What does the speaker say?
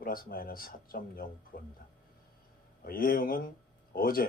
플러스 마이너스 4.0%입니다. 이 내용은 어제